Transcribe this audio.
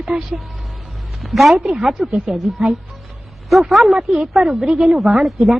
હશે. ગાયત્રી સાચું કહેશે અજીતભાઈ, તોફાનમાંથી એકવાર ઉગરી ગયેલું વાણ કિનારે.